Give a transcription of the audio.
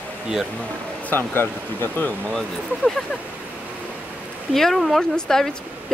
Пьер, ну, сам каждый приготовил, молодец. Пьеру можно ставить.